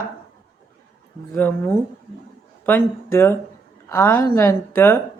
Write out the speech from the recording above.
Gamu Pant Anant.